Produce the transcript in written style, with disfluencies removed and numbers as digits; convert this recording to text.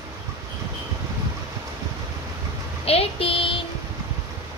18.